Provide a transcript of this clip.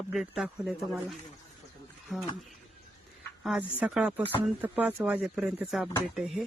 Update दाखवले तुम्हाला. हा, आज सकाळपासून तर 5 वाजेपर्यंतचा अपडेट आहे हे.